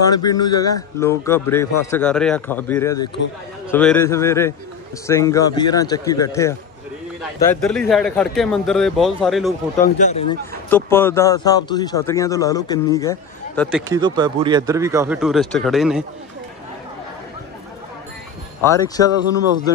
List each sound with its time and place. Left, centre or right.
0.1 s a man's voice: centre
9.9 s speech: left
10.7 s speech: centre
13.7 s speech: centre
18.7 s speech: centre